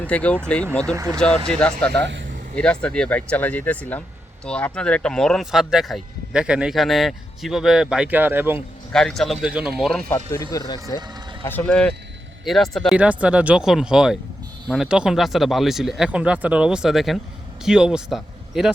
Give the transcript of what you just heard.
থেকে উঠলেই মদনপুর যাওয়ার যে রাস্তাটা, এই রাস্তা দিয়ে বাইক চালাই যেতেছিলাম। তো আপনাদের একটা মরণ ফাঁদ দেখাই। দেখেন এখানে কিভাবে বাইকার এবং গাড়ি চালকদের জন্য মরণ ফাঁদ তৈরি করে রাখছে। আসলে এই রাস্তাটা যখন হয় মানে তখন রাস্তাটা ভালোই ছিল, এখন রাস্তাটার অবস্থা দেখেন কি অবস্থা। এই।